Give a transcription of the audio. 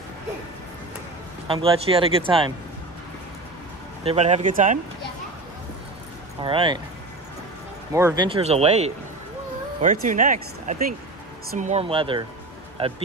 I'm glad she had a good time. Did everybody have a good time? Yeah. All right. More adventures await. Where to next? I think some warm weather. A